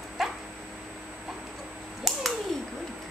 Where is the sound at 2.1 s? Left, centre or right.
Centre.